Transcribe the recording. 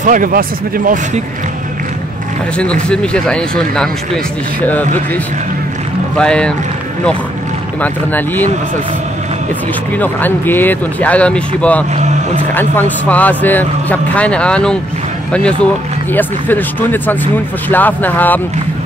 Frage, war es das mit dem Aufstieg? Das interessiert mich jetzt eigentlich so nach dem Spiel jetzt nicht wirklich, weil noch im Adrenalin, was das jetzige Spiel noch angeht, und ich ärgere mich über unsere Anfangsphase. Ich habe keine Ahnung, weil wir so die ersten Viertelstunde, 20 Minuten verschlafen haben.